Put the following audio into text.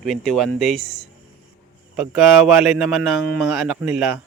21 days. Pagkawalay naman ng mga anak nila,